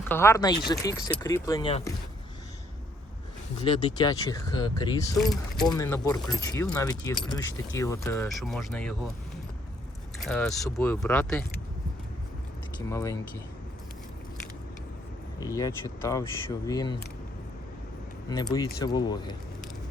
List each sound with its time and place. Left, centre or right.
0.1 s speech: centre
3.6 s speech: centre
5.1 s speech: centre
5.7 s speech: centre
10.2 s speech: centre
12.9 s speech: centre
15.4 s speech: centre
18.3 s speech: centre